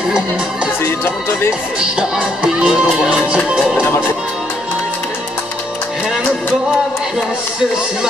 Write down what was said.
Ist sie jeden Tag unterwegs? And the thought crosses my